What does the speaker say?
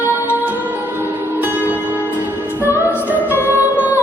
Просто.